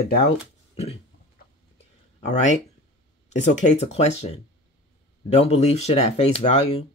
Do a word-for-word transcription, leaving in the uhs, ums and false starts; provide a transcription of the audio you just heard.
Doubt. All right? It's okay to question. Don't believe shit at face value.